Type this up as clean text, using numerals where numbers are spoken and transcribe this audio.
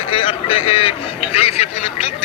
Verifye pou nou tout.